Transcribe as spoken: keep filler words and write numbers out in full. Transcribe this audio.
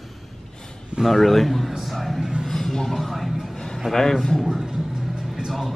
Not really. Like I.